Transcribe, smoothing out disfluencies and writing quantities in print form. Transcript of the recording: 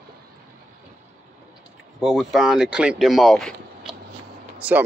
But we finally cleaned them off. Something.